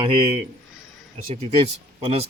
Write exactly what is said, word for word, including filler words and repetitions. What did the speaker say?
हे असे तिथेच फणस.